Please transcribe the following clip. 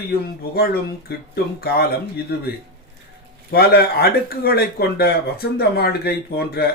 புகழும் கிட்டும் காலம் இதுவே. பல அடுக்குகளை கொண்ட வசந்த மாளிகை போன்ற